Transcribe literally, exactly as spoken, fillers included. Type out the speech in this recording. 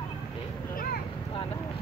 បានដែរ។